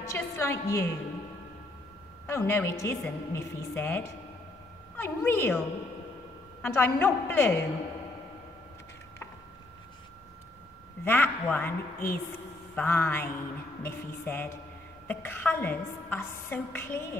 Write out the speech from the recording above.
Just like you. Oh, no, it isn't, Miffy said. I'm real, and I'm not blue. That one is fine, Miffy said. The colours are so clear.